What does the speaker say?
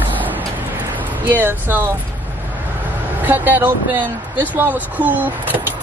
Yeah, so cut that open. This one was cool.